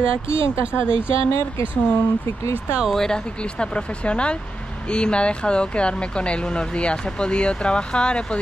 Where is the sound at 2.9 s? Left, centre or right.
Centre.